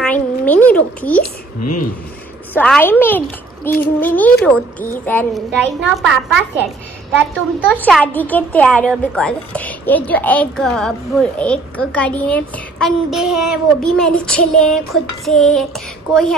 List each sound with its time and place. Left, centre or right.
0.0 s speech: centre
1.6 s speech: left
2.5 s a woman's voice: centre
7.8 s a woman's voice: centre